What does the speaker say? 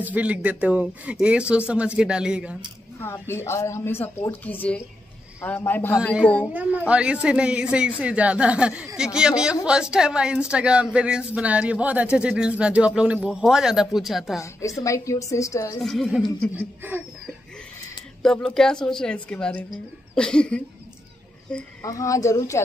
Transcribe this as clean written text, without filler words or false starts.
भी लिख देते हो, ये सोच समझ के डालिएगा। हाँ प्लीज, और हमें सपोर्ट कीजिए और हमारे भाभी को। और इसे नहीं, इसे इसे ज्यादा, क्योंकि अब ये first time I Instagram पे रील्स बना रही है, बहुत अच्छे अच्छे रील्स बना, जो आप लोगों ने बहुत ज्यादा पूछा था। It's my cute sister. तो आप लोग क्या सोच रहे हैं इसके बारे में? हाँ जरूर।